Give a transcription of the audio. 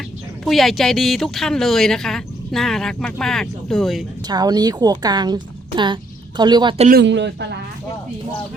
ผู้ใหญ่ใจดีทุกท่านเลยนะคะ น่ารักมาก ๆ เลย เช้านี้ครัวกลางนะเขาเรียกว่าตะลึงเลยปลาร้า FC